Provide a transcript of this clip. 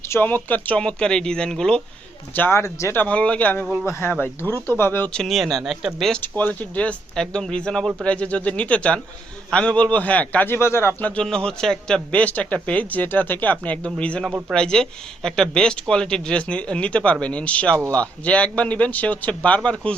চমৎকার চমৎকার এই ডিজাইনগুলো, যার যেটা ভালো লাগে আমি বলবো হ্যাঁ ভাই দ্রুতভাবে হচ্ছে নিয়ে নেন। একটা বেস্ট কোয়ালিটির ড্রেস একদম রিজনেবল প্রাইসে যদি নিতে চান, আমি বলবো হ্যাঁ কাজীবাজার আপনার জন্য হচ্ছে একটা বেস্ট একটা পেজ, যেটা থেকে আপনি একদম রিজনেবল প্রাইজে একটা বেস্ট কোয়ালিটির ড্রেস নিতে পারবেন ইনশাআল্লাহ। যে একবার নেবেন সে হচ্ছে বারবার খুঁজবে।